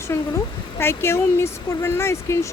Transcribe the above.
কালেকশনগুলো, তাই কেউ মিস করবেন না। স্ক্রিনশট।